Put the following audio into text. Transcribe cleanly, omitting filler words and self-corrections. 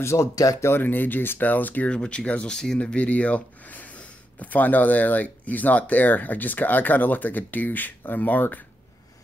Was all decked out in AJ Styles gears, which you guys will see in the video. To find out that like he's not there, I kind of looked like a douche, a mark.